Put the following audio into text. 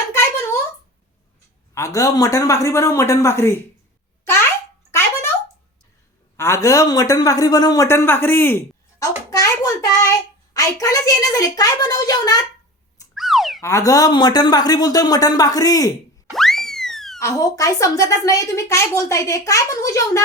काय बनवू? अगं, मटन भाकरी बनव, मटन भाकरी. काय काय बनवू? अगं, मटन भाकरी बनव, मटन भाकरी. अहो, काय बोलताय? ऐकायलाच येणं झाले. काय बनवू जेवणात? अगं, मटन भाकरी बोलतोय, मटन भाकरी. अहो, काय समजतच नाही तुम्ही काय बोलताय ते. काय बनवू जेवणात?